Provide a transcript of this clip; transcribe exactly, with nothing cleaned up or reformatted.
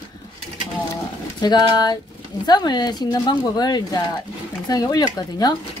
어, 제가 인삼을 심는 방법을 이제 영상에 올렸거든요.